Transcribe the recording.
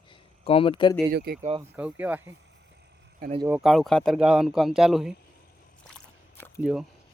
Comment કરી દેજો કે ઘઉં કેવા છે. અને જો કાળું ખાતર ગાળવાનું કામ ચાલુ છે જો.